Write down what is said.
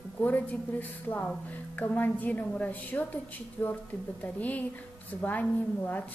В городе Бреслау командиром расчета 4-й батареи в звании младшего.